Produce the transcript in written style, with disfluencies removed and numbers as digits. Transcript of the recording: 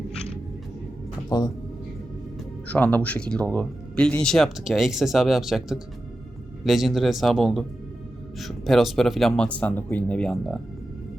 Kapalı. Şu anda bu şekilde oldu. Bildiğin şey yaptık ya. X hesabı yapacaktık. Legendary hesabı oldu. Şu Perospero filan maxlandı Queen'le bir anda.